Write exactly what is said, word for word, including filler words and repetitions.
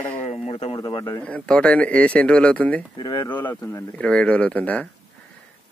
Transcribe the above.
ముడత ముడత పడ్డది. తోట వేసి ఎన్ని రోజులు అవుతుంది? ఇరవై రోజులు అవుతుందండి. ఇరవై ఏడు రోజులు అవుతుందా?